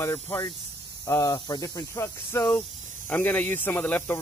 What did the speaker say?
Other parts for different trucks. So I'm gonna use some of the leftover